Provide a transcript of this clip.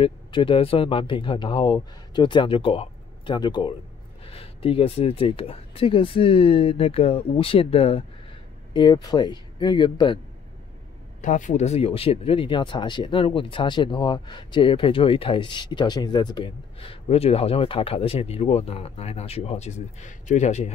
觉得算蛮平衡，然后就这样就够，这样就够了。第一个是这个，这个是那个无线的 AirPlay，因为原本它附的是有线的，就你一定要插线。那如果你插线的话，接 AirPlay 就会一条线一直在这边，我就觉得好像会卡卡的。而且你如果拿来拿去的话，其实就一条线。